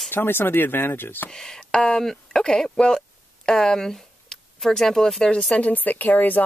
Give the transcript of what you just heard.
Tell me some of the advantages. Okay, well, for example, if there's a sentence that carries